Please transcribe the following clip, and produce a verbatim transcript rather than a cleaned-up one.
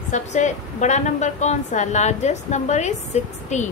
सबसे बड़ा नंबर कौन सा? Largest number is sixty.